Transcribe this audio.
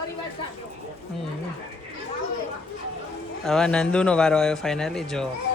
હવે નંદુનો વારો આવ્યો ફાઇનલી. જો.